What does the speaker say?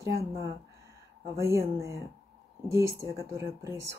На военные действия, которые происходят.